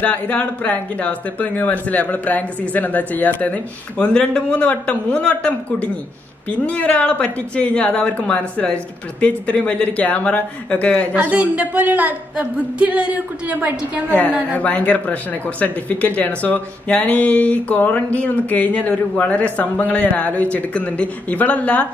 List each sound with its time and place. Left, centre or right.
0.0 s speech: left
11.1 s a woman's voice: right
14.5 s speech: left